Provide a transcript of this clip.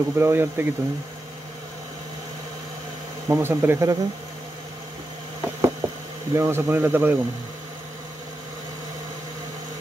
Recuperado ya el tequito, ¿eh? Vamos a emparejar acá y le vamos a poner la tapa de goma.